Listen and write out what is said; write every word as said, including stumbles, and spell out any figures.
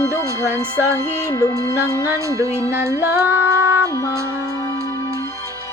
Dughan sa hilom nangandoy na lamang.